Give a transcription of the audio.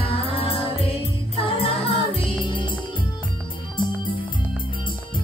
Ve hk'a raˇ ve.